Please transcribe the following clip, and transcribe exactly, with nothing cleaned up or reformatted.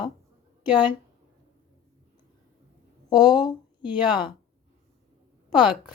Gel. O ya bak.